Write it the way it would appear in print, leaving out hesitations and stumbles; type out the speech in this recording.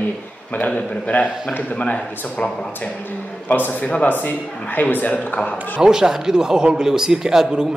Magaalada Berbera, markii dambena Hargeysa kula kulanteen. Bal safiiradaasi maxay wasaaraddu kala hadashay? Hawsha xaqiiqda waxa u howlgalay wasiirka, aad buu ugu.